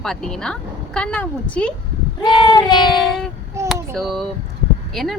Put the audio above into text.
பார்த்தீங்கன்னா கண்ணாமூச்சி ரே ரே. ஸோ என்ன.